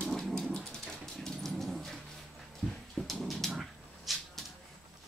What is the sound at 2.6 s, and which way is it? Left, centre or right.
Dog, centre.